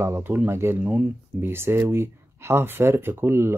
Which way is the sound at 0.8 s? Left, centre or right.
Right.